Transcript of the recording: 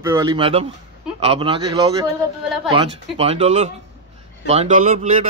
वाली मैडम, आप बना के खिलाओगे? गोलगप्पे वाला भाई। $5 प्लेट।